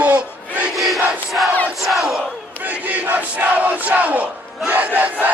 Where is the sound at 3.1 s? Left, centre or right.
Right.